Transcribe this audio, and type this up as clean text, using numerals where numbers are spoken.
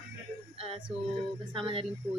So, kasama na rin po.